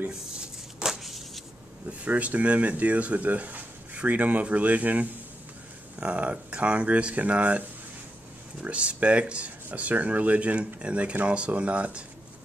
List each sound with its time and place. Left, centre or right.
0.4 s a sound: centre
1.9 s speech: right
8.6 s speech: right